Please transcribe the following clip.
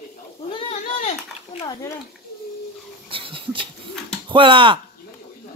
我说那里，我哪去了？坏了。